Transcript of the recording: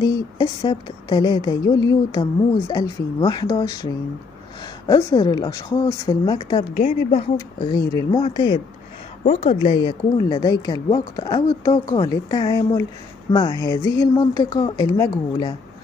السبت 3 يوليو تموز 2021. أظهر الأشخاص في المكتب جانبهم غير المعتاد، وقد لا يكون لديك الوقت أو الطاقة للتعامل مع هذه المنطقة المجهولة.